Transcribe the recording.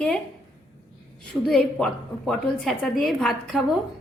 শুধু এই পটল ছেঁচা দিয়েই ভাত খাবো।